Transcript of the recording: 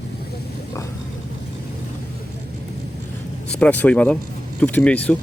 Sprawdź swoim, Adam. Tu w tym miejscu.